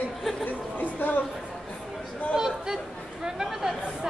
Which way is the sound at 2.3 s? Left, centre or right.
Centre.